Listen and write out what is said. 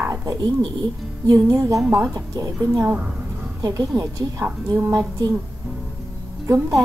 Và ý nghĩa dường như gắn bó chặt chẽ với nhau. Theo các nhà triết học như Martin, chúng ta.